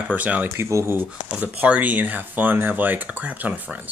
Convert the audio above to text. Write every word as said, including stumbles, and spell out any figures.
Personality, people who love to party and have fun, have like a crap ton of friends.